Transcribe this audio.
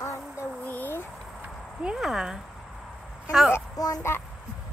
On the Wii. Yeah. And that one that.